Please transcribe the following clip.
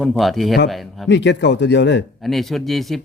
คุณพ่อที่เฮ็ดไว้นะครับ มี79ตัวเดียวเลย อันนี้ชุด20